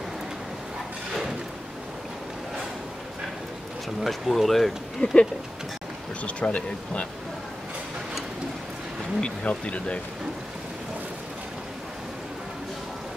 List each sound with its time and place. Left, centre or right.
4.0 s speech: centre
5.0 s speech: centre
9.2 s speech: left